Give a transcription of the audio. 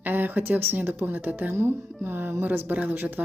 Хотіла б сьогодні доповнити тему. Ми розбирали вже два.